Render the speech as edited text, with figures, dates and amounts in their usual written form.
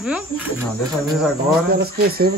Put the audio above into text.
Viu? Não, dessa vez agora. Elas crescer.